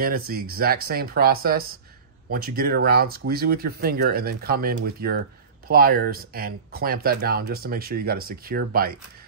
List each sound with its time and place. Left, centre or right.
0.3 s speech: right